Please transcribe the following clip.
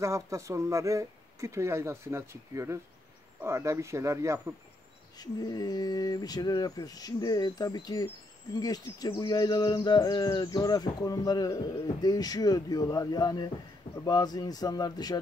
Hafta sonları Küto Yaylası'na çıkıyoruz. Orada bir şeyler yapıp. Şimdi bir şeyler yapıyorsun. Şimdi tabii ki gün geçtikçe bu yaylaların da coğrafi konumları değişiyor diyorlar. Yani bazı insanlar dışarıdan.